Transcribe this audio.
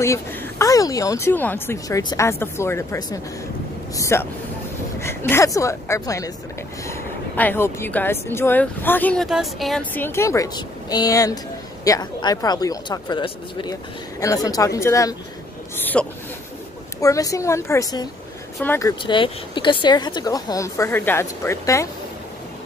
I only own two long sleeve shirts as the Florida person. So that's what our plan is today. I hope you guys enjoy walking with us and seeing Cambridge. And yeah, I probably won't talk for the rest of this video unless I'm talking to them. So we're missing one person from our group today because Sarah had to go home for her dad's birthday.